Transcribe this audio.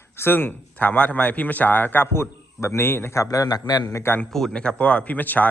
ซึ่งถามว่าทำไมพี่มัจฉากล้าพูดแบบนี้นะครับ และหนักแน่นในการพูดนะครับ เพราะว่าพี่มัจฉา